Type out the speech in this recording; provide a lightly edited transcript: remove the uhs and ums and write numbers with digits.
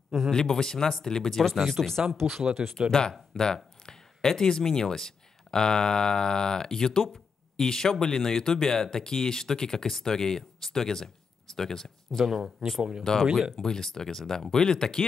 Либо 18, либо 19. Просто YouTube сам пушил эту историю. Да. Это изменилось. YouTube, и еще были на YouTube такие штуки, как истории, сторизы. Сторизы. Да ну, не помню. Да, были сторизы, да. Были такие.